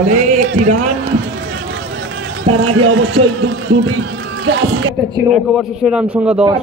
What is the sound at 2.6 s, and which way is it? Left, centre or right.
A man's voice, right.